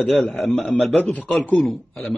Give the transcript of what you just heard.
دلالة. أما البدو فقال كونوا على.